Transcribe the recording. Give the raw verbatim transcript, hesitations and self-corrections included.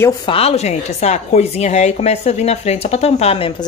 Eu falo, gente, essa coisinha aí começa a vir na frente, só pra tampar mesmo, fazer.